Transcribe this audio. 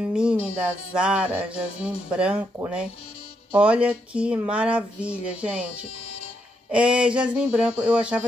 Mini da Zara, jasmim branco, né? Olha que maravilha, gente. É, jasmim branco, eu achava